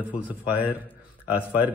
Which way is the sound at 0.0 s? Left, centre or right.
Centre.